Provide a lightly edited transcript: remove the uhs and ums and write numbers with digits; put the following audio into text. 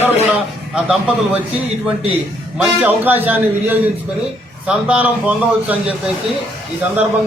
కూడా ఆ దంపతులు వచ్చి ఇటువంటి మంచి అవకాశాన్ని వినియోగించుకొని సంతానం పొందవచ్చు అని చెప్పేసి ఈ సందర్భంగా.